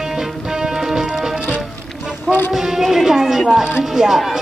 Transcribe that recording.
行進している隊員は日夜。